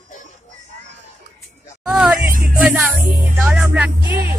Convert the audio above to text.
Olha que coisa linda, olha pra aqui.